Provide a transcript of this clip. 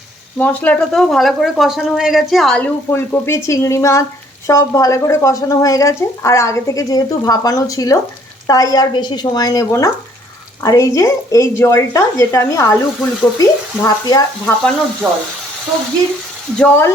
মশলাটা তো ভালো করে কষানো হয়ে গেছে, আলু, ফুলকপি, চিংড়ি মাছ সব ভালো করে কষানো হয়ে গেছে। আর আগে থেকে যেহেতু ভাপানো ছিল তাই আর বেশি সময় নেব না। আর এই যে এই জলটা, যেটা আমি আলু ফুলকপি ভাপানোর জল, সবজির জল।